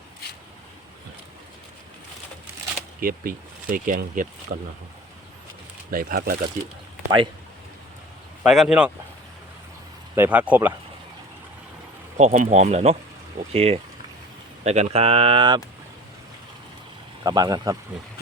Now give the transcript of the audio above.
เก็บไปใส่แกงเห็ดก่อนเนาะ ได้ผักแล้วก็สิไป ไปกันพี่น้อง ได้ผักครบละ พอหอมๆ แล้วเนาะ โอเค ไปกันครับ กลับบ้านกันครับนี่